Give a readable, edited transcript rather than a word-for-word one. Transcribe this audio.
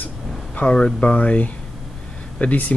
Powered by a DC